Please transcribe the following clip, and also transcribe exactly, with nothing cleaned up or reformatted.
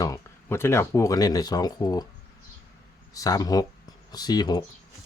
น้องงวดที่แล้วปูก็เน้นในสองคู่ สามหกสี่หก